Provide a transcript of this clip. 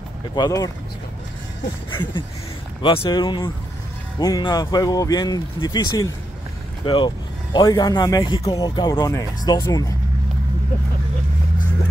Ecuador. Va a ser un juego bien difícil, pero hoy gana México, cabrones. 2-1.